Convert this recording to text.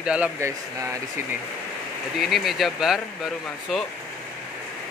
Dalam guys. Nah, di sini. Jadi ini meja bar baru masuk.